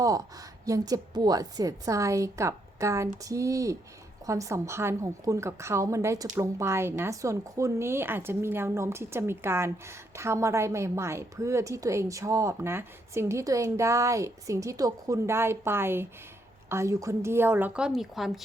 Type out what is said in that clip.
ยังเจ็บปวดเสียใจกับการที่ความสัมพันธ์ของคุณกับเขามันได้จบลงไปนะ ส่วนคุณนี่อาจจะมีแนวโน้มที่จะมีการทำอะไรใหม่ ๆ เพื่อที่ตัวเองชอบนะ สิ่งที่ตัวเองได้ สิ่งที่ตัวคุณได้ไป อยู่คนเดียวแล้วก็มีความ